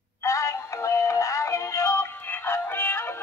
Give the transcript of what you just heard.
I swear I can do. I feel.